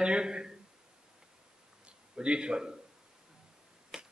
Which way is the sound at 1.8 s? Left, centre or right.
Right.